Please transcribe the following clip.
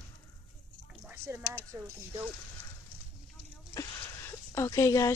My cinematics are looking dope. Okay, guys.